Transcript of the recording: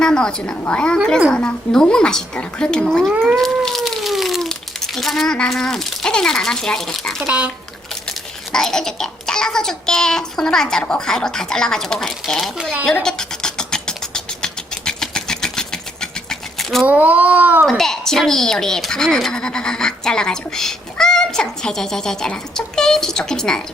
넣어주는 거야. 그래서 나 너무 맛있더라. 그렇게 먹으니까. 이거는 나는 애들나 나눠줘야 되겠다. 그래. 너희들 줄게. 잘라서 줄게. 손으로 안 자르고 가위로 다 잘라가지고 갈게. 그래. 요렇게 오. 어때? 지렁이 요리 파바바바바바박 잘라가지고 엄청 잘잘잘잘 잘라서 조금씩 조금씩 나눠줄게.